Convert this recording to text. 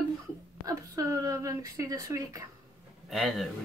Episode of NXT this week. And we